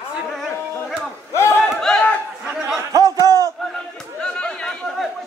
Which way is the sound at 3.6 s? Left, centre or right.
Centre.